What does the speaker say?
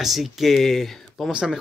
Así que vamos a mejorar.